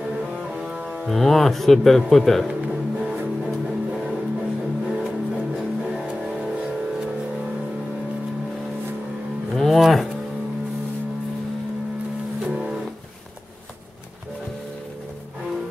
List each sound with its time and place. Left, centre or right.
0.3 s music: centre
1.0 s speech: centre
2.4 s music: centre
9.5 s cattle: centre
12.4 s music: centre